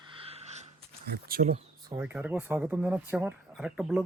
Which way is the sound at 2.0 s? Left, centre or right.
Centre.